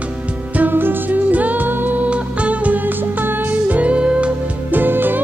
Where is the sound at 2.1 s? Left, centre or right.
Right.